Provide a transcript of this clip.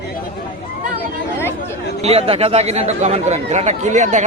Clear দেখা যায় কিনা একটু কমেন্ট করেন, খেলাটা ক্লিয়ার দেখা।